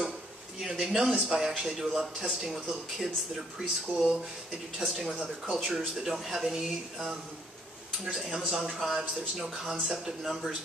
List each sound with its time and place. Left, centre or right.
0.6 s speech: centre
3.9 s speech: centre
4.8 s speech: centre
8.5 s speech: centre